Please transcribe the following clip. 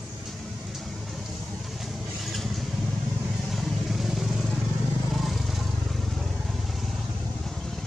(no speech)